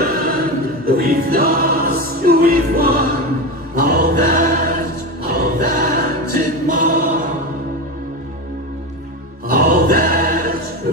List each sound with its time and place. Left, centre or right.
0.0 s choir: right
6.8 s chant: right
9.5 s choir: right